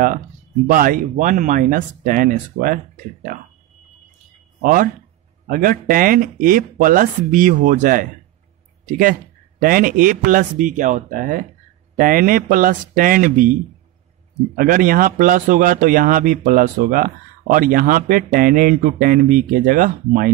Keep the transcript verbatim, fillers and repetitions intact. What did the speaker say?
By one minus tan square theta. और अगर ten ए plus B हो जाए, ठीक है, टेन ए प्लस बी क्या होता है, tan A plus tan B, अगर यहाँ प्लस होगा तो यहाँ भी प्लस होगा, और यहाँ पे tan A into tan B के जगह माइनस।